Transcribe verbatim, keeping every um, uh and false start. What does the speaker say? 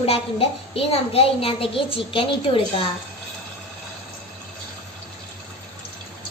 ചൂടാക്കിയിട്ടുണ്ട്. ഇനി നമുക്ക് ഇതിനകത്തേക്ക് ചിക്കൻ ഇട്ട് കൊടുക്കാം.